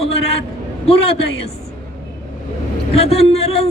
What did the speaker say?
Olarak buradayız. Kadınların